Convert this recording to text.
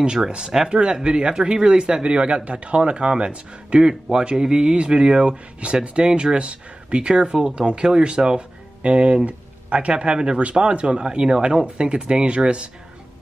Dangerous. After that video, after he released that video, I got a ton of comments. Dude, watch AVE's video. He said it's dangerous. Be careful. Don't kill yourself. And I kept having to respond to him. You know, I don't think it's dangerous.